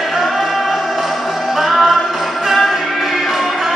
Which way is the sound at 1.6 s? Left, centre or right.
Centre.